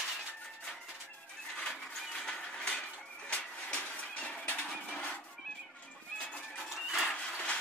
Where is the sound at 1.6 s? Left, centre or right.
Centre.